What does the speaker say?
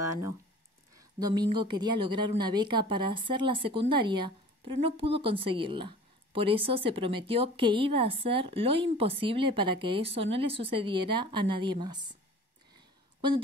Domingo quería lograr una beca para hacer la secundaria, pero no pudo conseguirla. Por eso se prometió que iba a hacer lo imposible para que eso no le sucediera a nadie más. Cuando